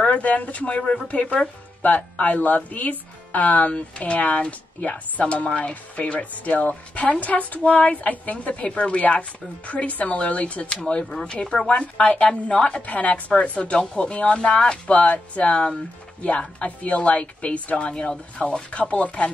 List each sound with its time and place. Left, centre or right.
0.0 s speech: left